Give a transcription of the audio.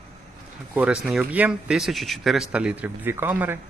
Корисний об'єм 1400 літрів. Дві камери.